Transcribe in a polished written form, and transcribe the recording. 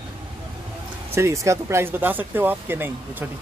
चलिए, इसका तो प्राइस बता सकते हो आप कि नहीं? ये छोटी।